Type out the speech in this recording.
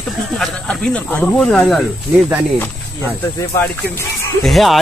అడుగు కాదు కాదు, నీ దాన్ని ఎంతసేపు ఆడించింది. ఏ.